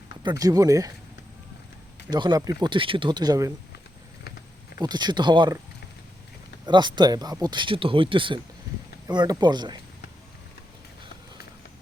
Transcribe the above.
আপনার জীবনে যখন আপনি প্রতিষ্ঠিত হতে যাবেন, প্রতিষ্ঠিত হওয়ার রাস্তায় বা প্রতিষ্ঠিত হইতেছেন এমন একটা পর্যায়ে।